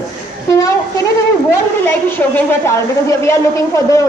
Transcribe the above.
So now, can you tell me what would you like to showcase your talent? Because we are looking for the